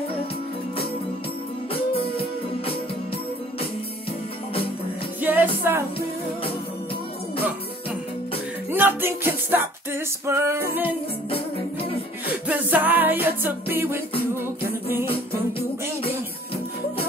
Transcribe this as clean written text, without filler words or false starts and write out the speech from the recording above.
Yes, I will. Nothing can stop this burning desire to be with you. Gonna be from you, baby.